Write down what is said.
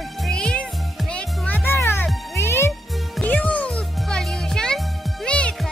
Trees make Mother Earth green. Reduce pollution, make